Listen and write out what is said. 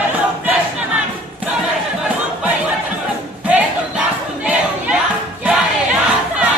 प्रश्न नाही, संघर्ष करू, परिवर्तन करू, हेतू दाखवून देऊया. या रे या.